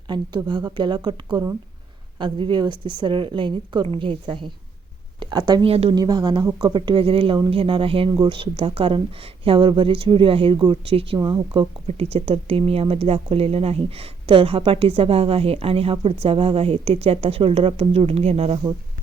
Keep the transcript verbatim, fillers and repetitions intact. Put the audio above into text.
आणि तो भाग आपल्याला कट करून अगदी व्यवस्थित सरळ लाईनीत करून घ्यायचा आहे. आता मी या दोन्ही भागांना हुक्कपट्टी वगैरे लावून घेणार आहे आणि गोटसुद्धा, कारण ह्यावर बरेच व्हिडिओ आहेत गोटचे किंवा हुक्कपट्टीचे, तर ते मी यामध्ये दाखवलेलं नाही. तर हा पाठीचा भाग आहे आणि हा पुढचा भाग आहे, त्याचे आता शोल्डर आपण जोडून घेणार आहोत.